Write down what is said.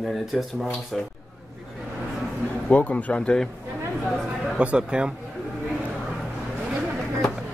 And then the test tomorrow, so. Welcome, Shantae. What's up, Cam?